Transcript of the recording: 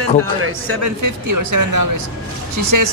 Coke. $7.50 or $7. She says.